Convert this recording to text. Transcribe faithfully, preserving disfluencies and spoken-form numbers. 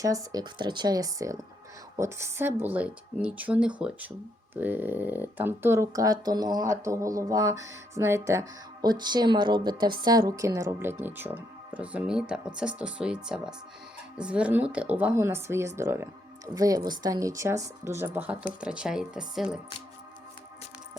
Час як втрачає силу. От все болить, нічого не хочу. Е, Там то рука, то нога, то голова. Знаєте, очима робите все, руки не роблять нічого. Розумієте? Оце стосується вас. Звернути увагу на своє здоров'я. Ви в останній час дуже багато втрачаєте сили.